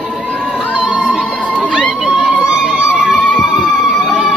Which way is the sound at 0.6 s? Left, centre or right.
Left.